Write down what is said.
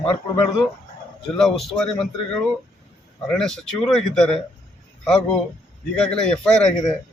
ಮಾಡಿಕೊಡ್ಬಾರ್ದು. ಜಿಲ್ಲಾ ಉಸ್ತುವಾರಿ ಮಂತ್ರಿಗಳು, ಅರಣ್ಯ ಸಚಿವರು ಆಗಿದ್ದಾರೆ ಹಾಗೂ ಈಗಾಗಲೇ FIR ಆಗಿದೆ.